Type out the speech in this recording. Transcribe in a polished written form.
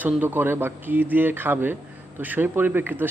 পছন্দ করে বা কী দিয়ে খাবে, তো সেই পরিপ্রেক্ষিতে।